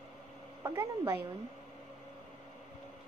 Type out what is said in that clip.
Pag ganun ba yun?